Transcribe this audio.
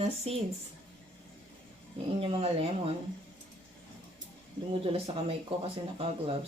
Ng seeds. Yung inyong mga lemon. Dumudulas sa kamay ko kasi naka-gloves.